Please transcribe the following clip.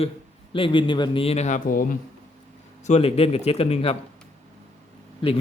เลขวินในวันนี้นะครับผม ส่วนเลขเด่นกับ7กับ1ครับ